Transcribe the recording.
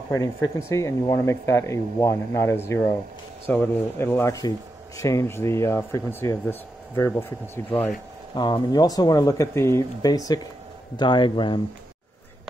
Operating frequency, and you want to make that a 1, not a 0. So it'll actually change the frequency of this variable frequency drive. And you also want to look at the basic diagram.